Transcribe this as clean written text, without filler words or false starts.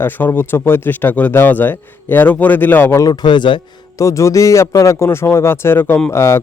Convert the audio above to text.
সর্বোচ্চ 35টা করে দেওয়া যায়, এর উপরে দিলে ওভারলোড হয়ে যায়। তো যদি আপনারা কোনো সময় বাচ্চা এরকম